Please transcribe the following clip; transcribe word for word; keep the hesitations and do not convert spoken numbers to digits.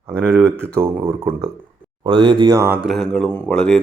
അങ്ങനെയൊരു വ്യക്തിത്വവും ഇവർക്കുണ്ട്. വളരെയധികം ആഗ്രഹങ്ങളും വളരെ.